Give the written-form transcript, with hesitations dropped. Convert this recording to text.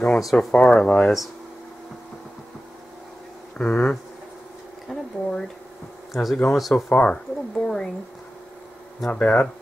Going so far, Elias? Mm-hmm. Kind of bored. How's it going so far? A little boring. Not bad.